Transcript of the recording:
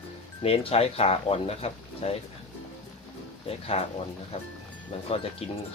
เน้นใช้ขาอ่อนนะครับ ใช้ ขาอ่อนนะครับ มันก็จะกิน